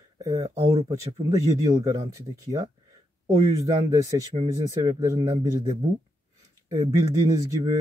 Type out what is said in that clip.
Avrupa çapında 7 yıl garantili Kia. O yüzden de seçmemizin sebeplerinden biri de bu. Bildiğiniz gibi.